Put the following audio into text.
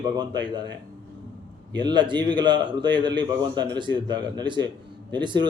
ಭಗವಂತ ಇದ್ದಾನೆ. ಎಲ್ಲ ಜೀವಿಗಳ ಹೃದಯದಲ್ಲಿ ಭಗವಂತ ನೆಲೆಸಿರುವುದರಿಂದ.